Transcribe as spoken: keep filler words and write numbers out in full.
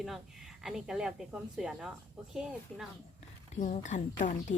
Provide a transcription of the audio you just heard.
พี่น้อง อันนี้ก็แล้วแต่ความเชื่อเนาะโอเค พี่น้อง ถึงขั้นตอนที่